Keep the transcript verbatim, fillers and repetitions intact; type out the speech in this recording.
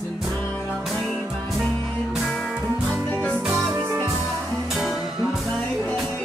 Tonight I lay my head under the starry sky with my baby.